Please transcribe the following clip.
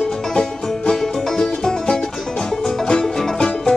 (no speech)